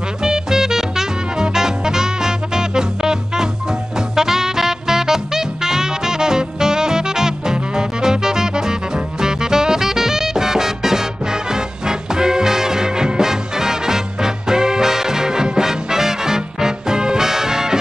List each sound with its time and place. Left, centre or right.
0.2 s music: centre